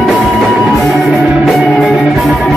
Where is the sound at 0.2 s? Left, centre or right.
Centre.